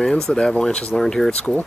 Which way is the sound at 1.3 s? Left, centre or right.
Centre.